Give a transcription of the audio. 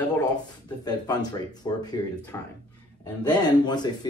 Leveled off the Fed funds rate for a period of time. And then once they feel